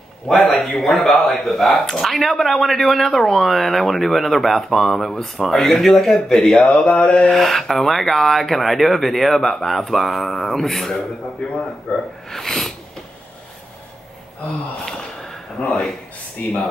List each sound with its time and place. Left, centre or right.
0.5 s speech: centre
6.8 s mantra: left
7.2 s speech: centre
11.9 s mantra: left
12.3 s speech: centre
15.6 s speech: centre
16.4 s speech: left